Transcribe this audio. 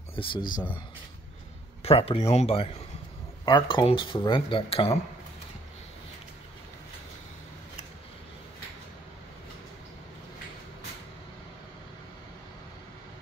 This is property owned by arkhomesforrent.com.